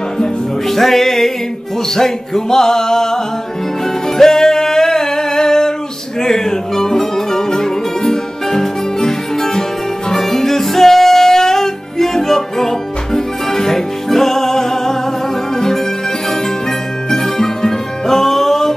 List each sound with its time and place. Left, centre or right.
0.7 s music: centre
4.2 s music: centre
17.1 s music: centre